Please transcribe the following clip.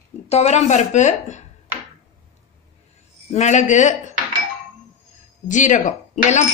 துவரம் பருப்பு, மிளகு, ஜீரகம் இதெல்லாம்.